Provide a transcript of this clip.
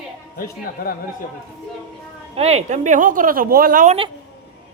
હર્ષના ઘરા નરસિંહ. એ તમે બે શું કરો છો? બોલ આવો ને.